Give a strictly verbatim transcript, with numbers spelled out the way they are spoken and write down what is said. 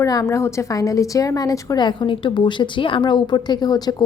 আমরা হচ্ছে finally chair manage করে এখন একটু বসেছি। আমরা উপর থেকে হচ্ছে।